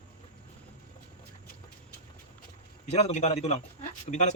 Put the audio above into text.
Isa na sa itong bintana dito lang. Itong bintana.